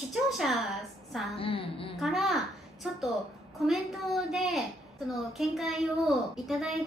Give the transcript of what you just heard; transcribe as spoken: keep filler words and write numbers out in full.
視聴者さんからちょっとコメントでその見解をいただい。